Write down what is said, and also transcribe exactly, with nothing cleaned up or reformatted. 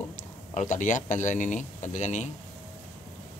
Lalu tadi ya pendelan ini, pendelnya nih.